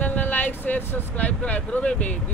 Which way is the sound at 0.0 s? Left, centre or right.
Left.